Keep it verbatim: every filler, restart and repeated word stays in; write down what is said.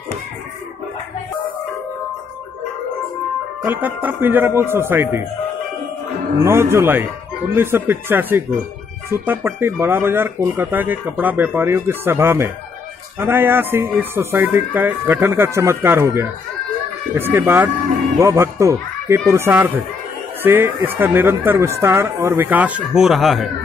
Calcutta Pinjrapole society नौ जुलाई उन्नीस सौ पिचासी को सूतापट्टी बड़ा बाजार कोलकाता के कपड़ा व्यापारियों की सभा में अनायास ही इस सोसाइटी का गठन का चमत्कार हो गया। इसके बाद गौ भक्तों के पुरुषार्थ से इसका निरंतर विस्तार और विकास हो रहा है।